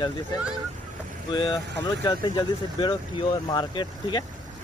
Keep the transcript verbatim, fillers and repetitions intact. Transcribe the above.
जल्दी से। तो हम लोग चलते हैं जल्दी से बेड़ो की ओर मार्केट, ठीक है।